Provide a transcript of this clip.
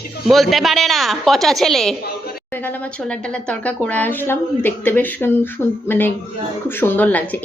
বলতে পারে না, পচা ছেলে। হয়ে গেল আমার ছোলার ডালের তড়কা করে আসলাম। দেখতে বেশ মানে খুব সুন্দর লাগছে।